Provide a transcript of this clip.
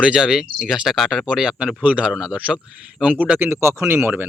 যাবে এই ঘাসটা কাটার পরে আপনার ভুল ধারণা দর্শক, অঙ্কুরটা কিন্তু কখনই মরবে না।